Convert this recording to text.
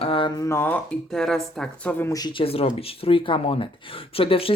No i teraz tak, co wy musicie zrobić? Trójka monet. Przede wszystkim.